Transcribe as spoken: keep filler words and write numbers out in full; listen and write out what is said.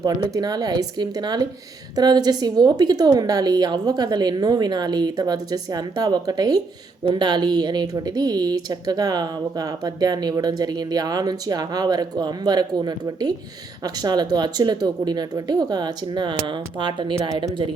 పండ్లు తినాలి, ice cream తినాలి. తర్వాత వచ్చేసి ఓపికతో ఉండాలి, అవ్వ కథలు ఎన్నో వినాలి. తర్వాత వచ్చేసి అంతా ఒకటై ఉండాలి అనేటువంటిది చక్కగా ఒక పద్యాన్ని ఇవ్వడం జరిగింది. ఆ నుంచి అహా వరకు, అం వరకు ఉన్నటువంటి అక్షరాలతో, అచ్చులతో కూడినటువంటి ఒక చిన్న పాటని రాయడం జరిగింది.